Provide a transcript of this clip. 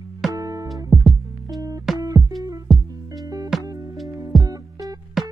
(no speech)